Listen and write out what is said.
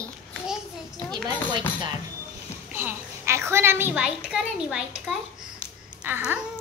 এবার হোয়াইট কার। হ্যাঁ, এখন আমি হোয়াইট কার আনি, হোয়াইট কার। আহা।